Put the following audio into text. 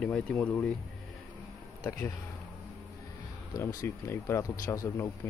Mají ty moduly, takže to nemusí, nevypadá to třeba zrovna úplně.